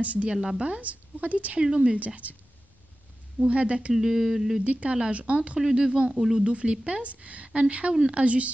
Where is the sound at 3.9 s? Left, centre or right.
Centre.